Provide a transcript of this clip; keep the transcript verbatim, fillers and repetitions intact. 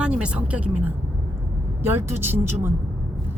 하나님의 성격입니다. 열두 진주문.